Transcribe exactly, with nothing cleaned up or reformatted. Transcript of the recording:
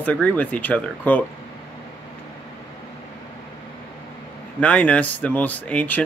Agree with each other. Quote, Ninus, the most ancient